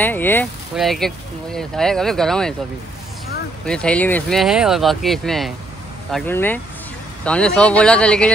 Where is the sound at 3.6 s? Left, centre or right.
Centre.